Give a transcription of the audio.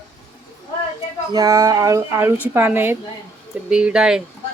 ह्या आळूची पानं आहेत, ते बिरडा आहे.